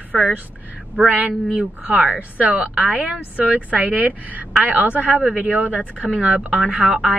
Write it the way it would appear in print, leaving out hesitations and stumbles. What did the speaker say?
First brand new car. So I am so excited. I also have a video that's coming up on how I